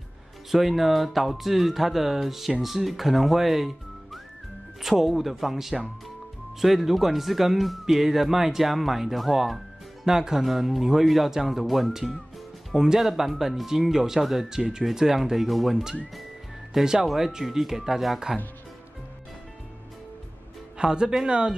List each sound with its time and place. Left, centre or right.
0.5 s speech: centre
17.0 s speech: centre
20.7 s speech: right